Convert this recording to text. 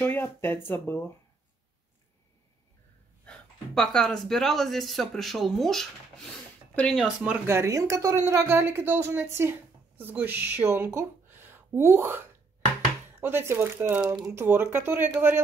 Я опять забыла. Пока разбирала здесь все, пришел муж, принес маргарин, который на рогалике должен идти, сгущенку. Ух! Вот эти вот творог, который я говорила.